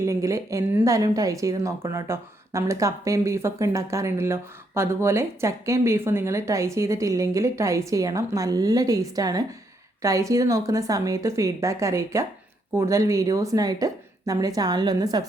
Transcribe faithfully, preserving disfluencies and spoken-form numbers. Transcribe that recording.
ഇല്ലെങ്കിൽ എന്തായാലും ട്രൈ ചെയ്ത് നോക്കണം കേട്ടോ. നമ്മൾ കപ്പയും ബീഫൊക്കെ ഉണ്ടാക്കാറുണ്ടല്ലോ, അപ്പോൾ അതുപോലെ ചക്കയും ബീഫും നിങ്ങൾ ട്രൈ ചെയ്തിട്ടില്ലെങ്കിൽ ട്രൈ ചെയ്യണം. നല്ല ടേസ്റ്റാണ്. ട്രൈ ചെയ്ത് നോക്കുന്ന സമയത്ത് ഫീഡ്ബാക്ക് അറിയിക്കുക. കൂടുതൽ വീഡിയോസിനായിട്ട് നമ്മുടെ ചാനലൊന്ന് സബ്സ്ക്രൈബ്.